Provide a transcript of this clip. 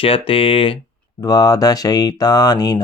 द्वादशैतानि।